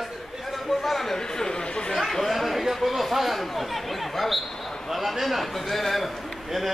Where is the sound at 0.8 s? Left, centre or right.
Centre.